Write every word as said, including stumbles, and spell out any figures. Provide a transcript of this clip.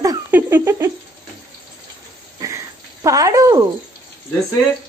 పాడు. జెస్సీ.